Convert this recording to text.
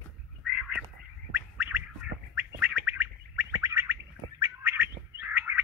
(no speech)